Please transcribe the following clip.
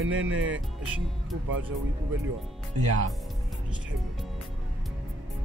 Nene she o batla o be le yona. Yeah. Just have it.